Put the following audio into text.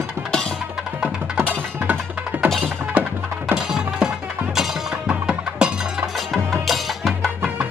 (no speech)